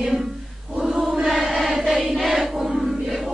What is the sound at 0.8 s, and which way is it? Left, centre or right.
Choir, centre.